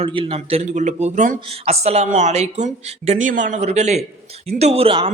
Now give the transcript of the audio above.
நாம் தெரிந்து கொள்ளப் போகிறோம். அஸ்ஸலாமு அலைக்கும். கண்ணியமானவர்களே, இந்த ஒரு